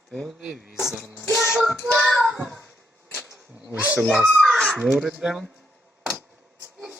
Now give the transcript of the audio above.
Телевізор наш. Ось у нас шнур іде.